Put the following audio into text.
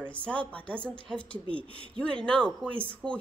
Herself, but doesn't have to be. You will know who is who.